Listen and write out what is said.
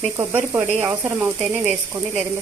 మీ కొబ్బరి పొడి అవసరం అవుతేనే వేసుకోండి, లేదంటే.